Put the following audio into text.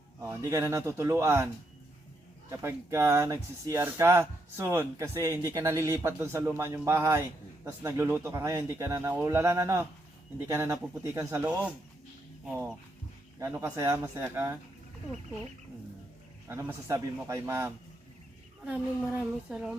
Oh, hindi ka na natutuluan. Kapag ka nagsi-CR ka, soon, kasi hindi ka nalilipat doon sa luma niyong bahay. Tapos nagluluto ka ngayon, hindi ka na naulalan, ano? Hindi ka na napuputikan sa loob. Oh, gaano kasaya, masaya ka? Opo. Ano masasabi mo kay ma'am? Maraming maraming salamat.